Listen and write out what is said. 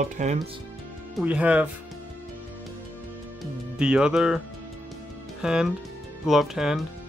Hands. We have the other hand, gloved hand.